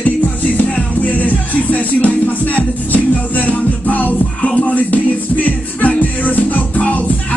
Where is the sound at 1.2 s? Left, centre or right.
Left.